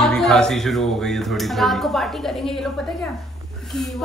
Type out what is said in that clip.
भी खांसी शुरू हो गई है थोड़ी थोड़ी। रात को पार्टी करेंगे ये लोग, पता है क्या कि।